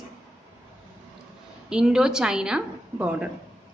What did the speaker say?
Indo-China border.